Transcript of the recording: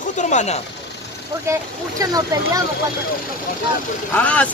Con tu hermana? Porque mucho nos peleamos cuando nos juntamos. Ah,